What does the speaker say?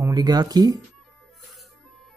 Vamos ligar aqui.